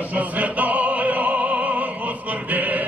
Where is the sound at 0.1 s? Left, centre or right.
Right.